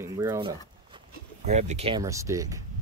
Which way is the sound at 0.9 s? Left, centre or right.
Right.